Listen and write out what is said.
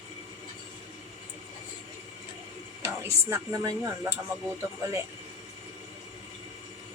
Pang snack naman yun. Baka magutom uli.